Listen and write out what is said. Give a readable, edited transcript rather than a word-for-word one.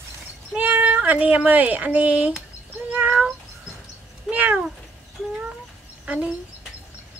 Mèo, ăn đi em ơi, ăn đi. Mèo. Mèo. Mèo. Ăn đi.